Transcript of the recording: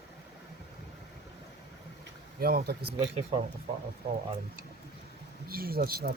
Ja mam taki Właśnie V-arm. Widzisz, już zaczyna.